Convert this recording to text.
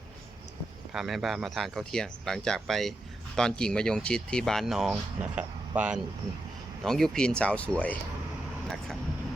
พาแม่บ้านมาทานข้าวเที่ยง หลังจากไปตอนกิ่งมะยงชิดที่บ้านน้องนะครับ บ้าน น้องยุพินสาวสวย นะครับ